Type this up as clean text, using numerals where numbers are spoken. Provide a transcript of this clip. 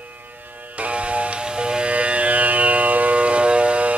(no speech)